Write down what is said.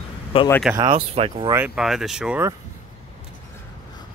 But like a house like right by the shore.